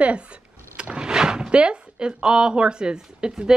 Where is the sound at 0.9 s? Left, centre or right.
Centre.